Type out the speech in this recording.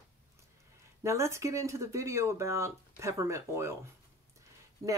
Now let's get into the video about peppermint oil. Now,